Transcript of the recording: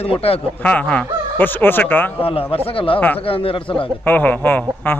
ಮೊಟ್ಟೆ ಹಾಕುತ್ತೆ. ಹಾಂ ಹಾಂ ವರ್ಷಕ್ಕ? ಅಲ್ಲ, ವರ್ಷಕ್ಕಲ್ಲ, ವರ್ಷಕ್ಕೆ ಒಂದು 2 ಸಲ ಆಗುತ್ತೆ. ಹೋ ಹೋ ಹೋ ಹಾಂ.